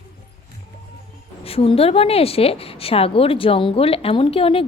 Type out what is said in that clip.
সুন্দরবনে এসে সাগর, জঙ্গল, এমনকি অনেক।